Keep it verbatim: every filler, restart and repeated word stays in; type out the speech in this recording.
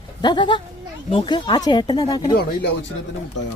ദാ, ദാ, ദാ. നോക്ക്, ആ ചേട്ടൻ അതാക്കണ. ഇതാണോ ഈ ലവ് ചിഹ്നത്തിന്റെ മുട്ടായി?